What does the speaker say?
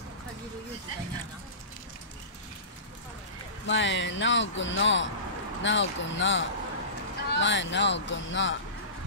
かじる勇気がないな。前なおくんのなおくんの前なおくんの。